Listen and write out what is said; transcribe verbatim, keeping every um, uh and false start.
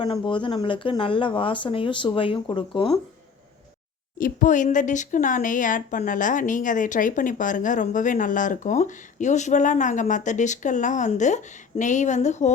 பண்ணும்போது நம்மளுக்கு நல்ல வாசனையும் சுவையும் கொடுக்கும். இப்போது இந்த டிஷ்க்கு நான் நெய் ஆட் பண்ணலை. நீங்கள் அதை ட்ரை பண்ணி பாருங்கள், ரொம்பவே நல்லாயிருக்கும். யூஸ்வலாக நாங்கள் மற்ற டிஷ்க்கெல்லாம் வந்து நெய் வந்து ஹோம்.